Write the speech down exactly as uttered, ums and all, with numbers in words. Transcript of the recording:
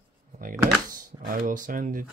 Like this. I will send it.